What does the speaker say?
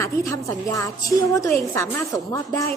ที่ทำสัญญาเชื่อว่าตัวเองสามารถส่งมอบได้